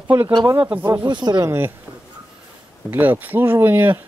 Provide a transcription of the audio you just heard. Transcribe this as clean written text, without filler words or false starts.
Поликарбонатом просто с другой стороны для обслуживания.